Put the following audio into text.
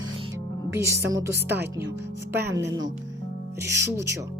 Більш самодостатньо, впевнено, рішучо.